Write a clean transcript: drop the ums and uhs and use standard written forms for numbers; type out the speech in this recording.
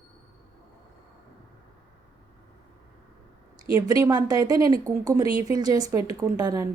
Every month అయితే నేను కుంకుమ రీఫిల్ చేసి పెట్టుకుంటానండి.